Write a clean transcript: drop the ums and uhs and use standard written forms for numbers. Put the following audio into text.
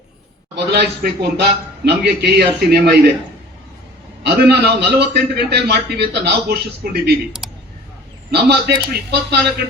ಬದಲಾಯಿಸಬೇಕು ಅಂತ ನಮಗೆ ಕೆಇಆರ್ಸಿ ನಿಯಮ ಇದೆ. ಅದನ್ನ ನಾವು 48 ಗಂಟೆಯಲ್ಲಿ ಮಾಡ್ತೀವಿ ಅಂತ ನಾವು ಘೋಷಿಸ್ಕೊಂಡಿದ್ದೀವಿ. ನಮ್ಮ ಅಧ್ಯಕ್ಷರು 24 ಗಂಟೆ.